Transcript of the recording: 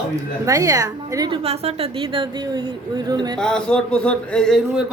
ভাইয়া, এটা একটু পাসওয়ার্ডটা দিয়ে দাও, দিয়ে ওই রুমের। পাসওয়ার্ড এই রুমের।